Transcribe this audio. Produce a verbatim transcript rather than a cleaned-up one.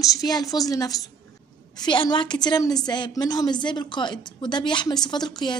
فيها الفوز لنفسه. في أنواع كتيرة من الذئاب منهم الذئب القائد وده بيحمل صفات القيادة.